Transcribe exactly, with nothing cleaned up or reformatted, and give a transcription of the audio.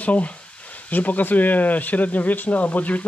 Są, że pokazuje średniowieczne albo dziewiętnaste.